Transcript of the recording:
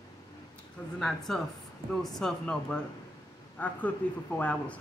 Because it's not tough. If it was tough, no, but I cooked it for 4 hours.